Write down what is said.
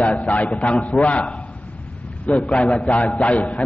อย่าส่ายไปทางชั่ว ด้วยกายวาจาใจให้